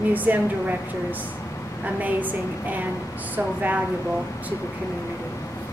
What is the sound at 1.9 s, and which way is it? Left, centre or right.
A woman's voice, right.